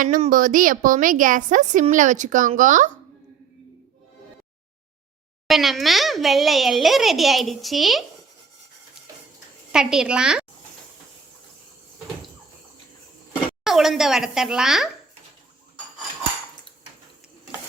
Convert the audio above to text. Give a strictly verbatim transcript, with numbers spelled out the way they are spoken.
பண்ணும்போது எப்போவுமே கேஸை சிம்மில் வச்சுக்கோங்க. இப்போ நம்ம வெள்ளை எள்ளு ரெடி ஆயிடுச்சு. தட்டிடலாம். உளுந்த வறுத்தரலாம்.